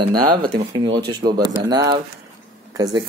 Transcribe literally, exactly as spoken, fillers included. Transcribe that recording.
זנב, אתם יכולים לראות שיש לו בזנב כזה.